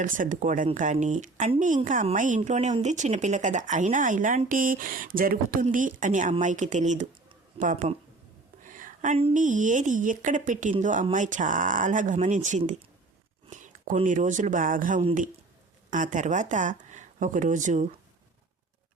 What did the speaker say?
సర్దుకోవడం కానీ అన్నీ. ఇంకా అమ్మాయి ఇంట్లోనే ఉంది, చిన్నపిల్ల కదా, అయినా ఇలాంటి జరుగుతుంది అని అమ్మాయికి తెలియదు పాపం. అన్నీ ఏది ఎక్కడ పెట్టిందో అమ్మాయి చాలా గమనించింది. కొన్ని రోజులు బాగా ఉంది. ఆ తర్వాత ఒకరోజు.